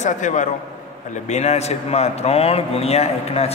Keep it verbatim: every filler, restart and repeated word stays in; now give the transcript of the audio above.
સાથે વાળો, એટલે બેના છેદમાં ત્રણ ગુણ્યા એકના.